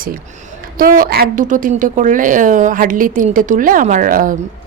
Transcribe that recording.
তো এক দুটো তিনটে করলে, হার্ডলি তিনটে তুললে আমার।